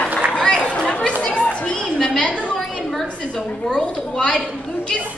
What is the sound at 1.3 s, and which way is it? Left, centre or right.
Children playing, left.